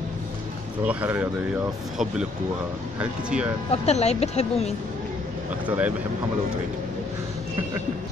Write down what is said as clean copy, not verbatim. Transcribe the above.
في الروح الرياضية، في حب للكورة، حاجات كتير يعني. أكتر لعيب بتحبه مين؟ أكتر لعيب بحب محمد أبو تريكه.